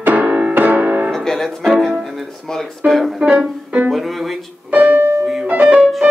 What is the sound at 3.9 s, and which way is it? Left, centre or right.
Music, centre.